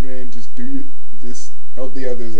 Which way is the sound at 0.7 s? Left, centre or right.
Centre.